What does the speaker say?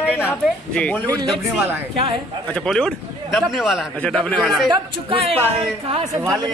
यहाँ पे। जी। बॉलीवुड दबने वाला है। क्या है? अच्छा, बॉलीवुड दबने वाला है। अच्छा, दबने वाला है। दब चुका है। कहाँ से? वाले।